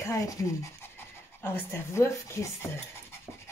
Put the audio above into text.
Aus der Wurfkiste.